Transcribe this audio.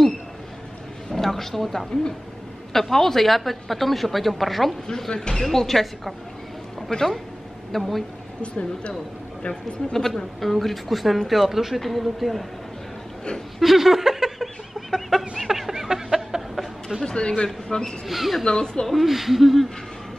Так что вот так. Пауза, я потом еще пойдем поржем. Полчасика. А потом домой. Вкусная нутелла. Прям вкусная, вкусная. Он говорит, вкусная нутелла, потому что это не нутелла. Потому что они говорят по-французски. Ни одного слова.